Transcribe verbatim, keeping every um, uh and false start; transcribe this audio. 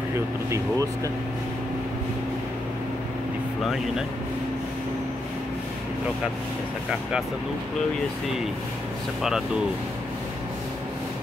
Filtro de rosca, de flange, né? E trocar essa carcaça núcleo e esse separador.